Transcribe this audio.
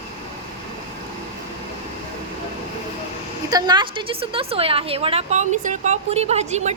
इथं नाश्त्याची सुद्धा सोय आहे. वडापाव, मिसळपाव, पुरी भाजी.